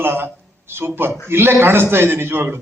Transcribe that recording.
Super, ಇಲ್ಲೇ ಕಾಣಿಸ್ತಾ ಇದೆ ನಿಜವಾಗ್ಲು.